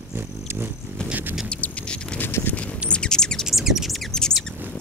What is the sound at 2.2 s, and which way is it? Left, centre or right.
Clip-clop, left.